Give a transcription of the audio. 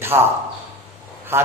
ধা। হাত।